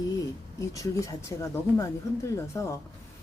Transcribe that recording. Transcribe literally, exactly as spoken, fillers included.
이 줄기 자체가 너무 많이 흔들려서.